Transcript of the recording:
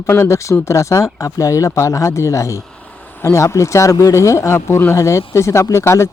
पण दक्षिण उत्तर असा आपल्या आळीला पाला हा दिलेला आहे आणि आपले 4 बेड हे पूर्ण झाले आहेत. तसेच आपले कालच.